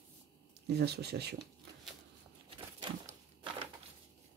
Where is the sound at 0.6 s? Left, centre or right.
Right.